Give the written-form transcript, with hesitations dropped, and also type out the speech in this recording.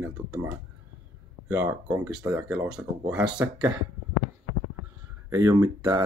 Tämä ja konkista ja kelosta koko hässäkkä. Ei ole mitään.